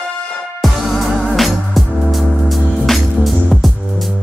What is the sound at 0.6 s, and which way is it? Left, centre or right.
Music, centre.